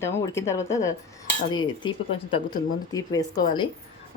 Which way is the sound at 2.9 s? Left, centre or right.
Centre.